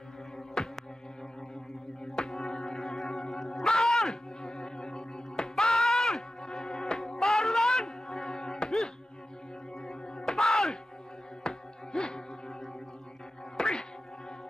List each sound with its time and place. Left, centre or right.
0.6 s music: centre
2.2 s music: centre
13.6 s music: centre